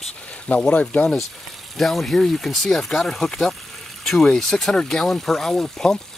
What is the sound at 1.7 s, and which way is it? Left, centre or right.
Speech, centre.